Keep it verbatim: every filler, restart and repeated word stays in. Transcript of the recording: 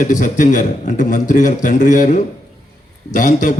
సత్యం గారు అంటే మంత్రి గారు తండ్రి గారు, దాంతో.